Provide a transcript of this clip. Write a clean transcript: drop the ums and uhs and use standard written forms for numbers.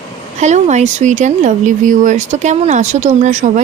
Hello my sweet and lovely viewers, তো কেমন আছো তোমরা সবাই?